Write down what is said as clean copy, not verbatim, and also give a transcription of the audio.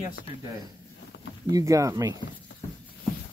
Yesterday. You got me.